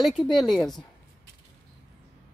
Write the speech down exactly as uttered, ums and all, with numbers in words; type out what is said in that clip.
Olha que beleza.